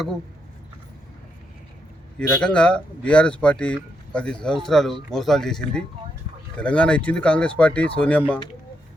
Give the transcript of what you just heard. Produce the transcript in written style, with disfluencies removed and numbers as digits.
ఈ రకంగా BRS party 10 సంవత్సరాలు మోసాలు చేసింది. తెలంగాణ ఇచ్చింది కాంగ్రెస్ పార్టీ, సోనియమ్మ.